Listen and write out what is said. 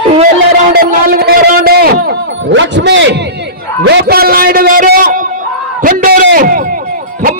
వెళ్ళే రౌండ్ నాలుగవ రౌండ్ లక్ష్మి గోపాల్ నాయుడు గారు, కొండూరు.